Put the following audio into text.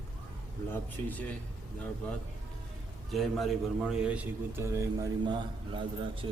લાપસી છે, દાળ ભાત. જય મારી ભરમાણી, હે શિગુતર, હે મારી માં, લાજ રાખશે.